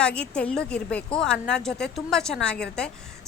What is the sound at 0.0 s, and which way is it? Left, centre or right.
A woman's voice, centre.